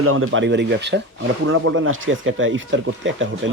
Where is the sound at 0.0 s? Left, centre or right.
Right.